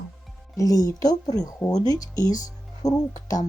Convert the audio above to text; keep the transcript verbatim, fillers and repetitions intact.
Літо приходить із фруктами.